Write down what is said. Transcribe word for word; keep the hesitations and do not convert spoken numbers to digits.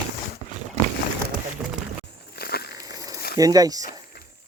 Yun guys.